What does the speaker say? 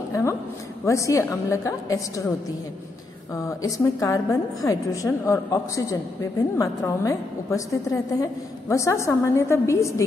एवं वसीय अम्ल का एस्टर होती है। इसमें कार्बन, हाइड्रोजन और ऑक्सीजन विभिन्न मात्राओं में उपस्थित रहते हैं। वसा सामान्यतः 20